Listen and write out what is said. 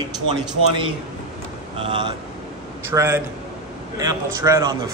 2020, tread, ample tread on the